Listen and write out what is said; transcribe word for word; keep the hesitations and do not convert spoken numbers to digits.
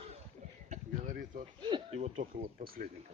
Говорит, вот, и вот только вот последний.